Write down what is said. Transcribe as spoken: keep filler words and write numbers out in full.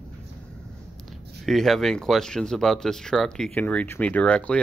If you have any questions about this truck, you can reach me directly.